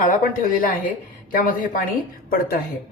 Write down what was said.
पण ठेवलेला आहे, त्यामध्ये पाणी पडतं आहे.